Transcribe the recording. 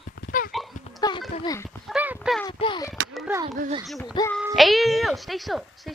Hey, yo, stay still. Stay.